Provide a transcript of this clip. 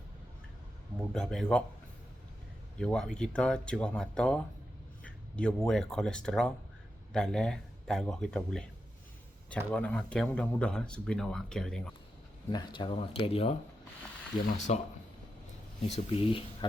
Mudoh berok. Dio wak wi kito ceroh mato, dio bue kolesterol dale daroh kito buleh. Caro nok make mudoh-mudoh, Supi nok wak make tengok. Nah, caro make dio, dio masok. Ni Supi.